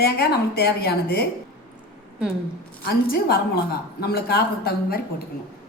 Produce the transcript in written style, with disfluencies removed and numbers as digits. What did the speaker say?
தேங்காய் நம்மளுக்கு தேவையானது. 5 வரமிளகா நம்மளுக்கு காரத்துக்கு தகுந்த மாதிரி போட்டுக்கணும்.